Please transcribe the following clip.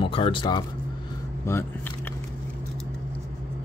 Card stop, but.